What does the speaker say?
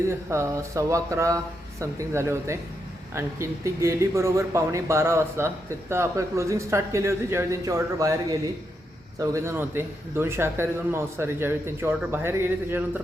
11:15 something झाले होते. आणखीन ती गेली बरोबर 11:45 वाजता. तिथं आपण क्लोजिंग स्टार्ट केली होती. ज्यावेळी त्यांची ऑर्डर बाहेर गेली, चौघेजण होते, दोन शाकाहारी, दोन मांसाहारी. ज्यावेळी त्यांची ऑर्डर बाहेर गेली, त्याच्यानंतर.